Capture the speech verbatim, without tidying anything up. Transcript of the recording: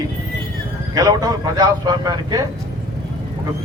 గెలవటం ప్రజాస్వామ్యానికే ఒక.